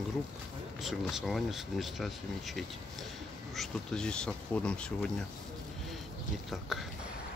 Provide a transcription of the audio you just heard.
Групп по согласованию с администрацией мечети. Что-то здесь со входом сегодня не так.